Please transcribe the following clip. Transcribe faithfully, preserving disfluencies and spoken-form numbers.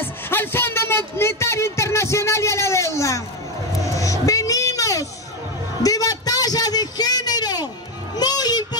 Al Fondo Monetario Internacional y a la deuda. Venimos de batallas de género muy importantes.